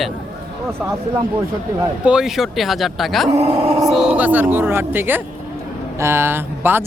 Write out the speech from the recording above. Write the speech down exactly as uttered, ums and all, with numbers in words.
ও চাচ্ছিলাম পঁয়ষট্টি ভাই। পঁয়ষট্টি হাজার টাকা চৌগাছার গরুর হাট থেকে। আহ, বাজার।